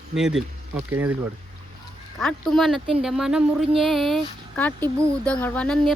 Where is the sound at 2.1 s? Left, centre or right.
Centre.